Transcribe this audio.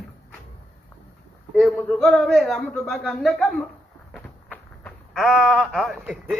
Mutukolo bela mutu bakande kama.